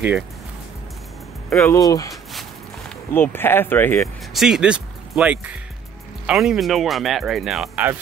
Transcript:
Here. I got a little path right here. See this, like, I don't even know where I'm at right now. I've